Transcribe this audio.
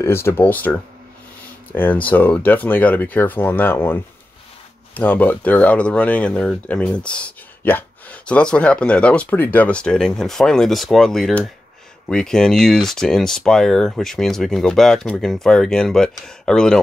Is to bolster. And so definitely got to be careful on that one. But they're out of the running, and they're, I mean, it's, yeah. So that's what happened there. That was pretty devastating. And finally, the squad leader we can use to inspire, which means we can go back and we can fire again, but I really don't